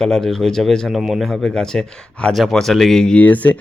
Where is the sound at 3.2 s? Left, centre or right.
Left.